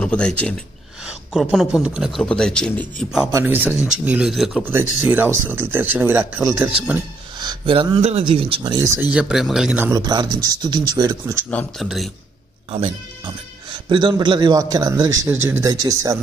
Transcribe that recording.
కృప దయచేయండి. కృపను పొందుకునే కృప దయచేయండి. ఈ పాపాన్ని విసర్జించి నీలో ఎదిగే కృప దయచేసి వీరి అవసరతలు తీర్చని, వీరి అక్కరలు తీర్చమని, వీరందరినీ దీవించమని యేసయ్య ప్రేమ కలిగిన నామములో ప్రార్థించి స్తుతించి వేడుకొనుచున్నాం తండ్రి. ఆమేన్, ఆమేన్. ప్రియదేవుని బిడ్డలారా, ఈ వాక్యాన్ని అందరికీ షేర్ చేయండి దయచేసి.